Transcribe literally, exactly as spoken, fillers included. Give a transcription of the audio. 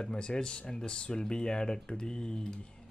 Message, and this will be added to the.